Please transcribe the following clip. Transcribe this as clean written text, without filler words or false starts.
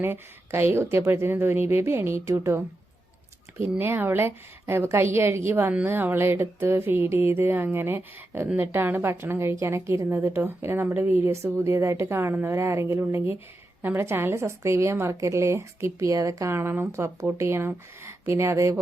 കൈ കുത്തിയപ്പോഴത്തേനും ധോനി ബേബി എണീറ്റു കേട്ടോ. പിന്നെ അവളെ കൈ കഴുകി വന്ന് അവളെ എടുത്ത് ഫീഡ് ചെയ്ത് അങ്ങനെ എന്നിട്ടാണ് ഭക്ഷണം കഴിക്കാനൊക്കെ ഇരുന്നത് കേട്ടോ. പിന്നെ നമ്മുടെ വീഡിയോസ് പുതിയതായിട്ട് കാണുന്നവരാരെങ്കിലും ഉണ്ടെങ്കിൽ നമ്മുടെ ചാനൽ സബ്സ്ക്രൈബ് ചെയ്യാൻ മറക്കല്ലേ, സ്കിപ്പ് ചെയ്യാതെ കാണണം, സപ്പോർട്ട് ചെയ്യണം. പിന്നെ അതേപോലെ.